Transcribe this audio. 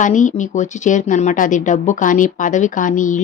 కానీ మీకు వచ్చి చేరుతుంది అనమాట. అది డబ్బు కానీ, పదవి కానీ,